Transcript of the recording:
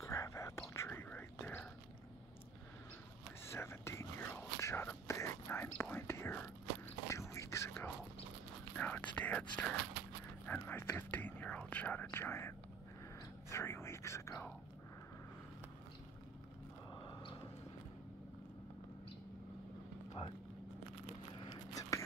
Crabapple tree right there. My 17-year-old shot a big 9-point here 2 weeks ago. Now it's Dad's turn, and my 15-year-old shot a giant 3 weeks ago. But it's a beautiful.